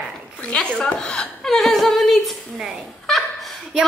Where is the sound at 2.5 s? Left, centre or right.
Centre.